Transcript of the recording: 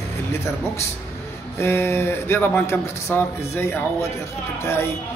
ال litter box. دي طبعا كان باختصار إزاي أعود القط بتاعي.